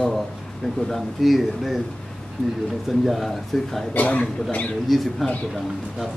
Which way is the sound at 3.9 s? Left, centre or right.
Left.